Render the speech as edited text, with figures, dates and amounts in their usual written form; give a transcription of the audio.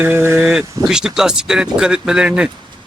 Kışlık lastiklerine dikkat etmelerini.